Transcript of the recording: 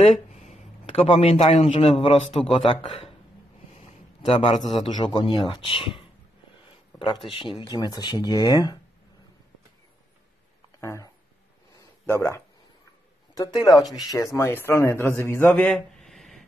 Tylko pamiętając, żeby po prostu go tak za bardzo, za dużo go nie lać. Praktycznie widzimy, co się dzieje. Dobra. To tyle oczywiście z mojej strony, drodzy widzowie.